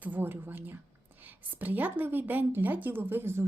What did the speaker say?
Створювання. Сприятливий день для ділових зустрічей.